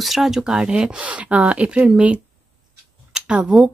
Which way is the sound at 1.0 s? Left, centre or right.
Right.